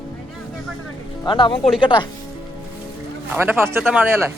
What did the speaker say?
വേണ്ട, അവൻ കുളിക്കട്ടെ, അവന്റെ ഫസ്റ്റത്തെ മഴയല്ലേ.